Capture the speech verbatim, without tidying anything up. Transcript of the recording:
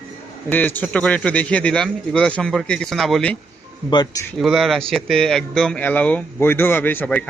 যে ছোট্ট করে একটু দেখিয়ে দিলাম, এগুলো সম্পর্কে কিছু না বলি, বাট এগুলা রাশিয়াতে একদম অ্যালাউ, বৈধভাবে সবাই।